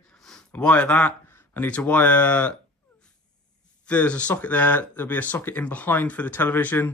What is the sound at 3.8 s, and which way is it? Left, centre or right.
Speech, centre.